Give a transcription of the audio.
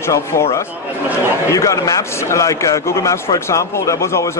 Job for us. You got maps like Google Maps, for example. That was always a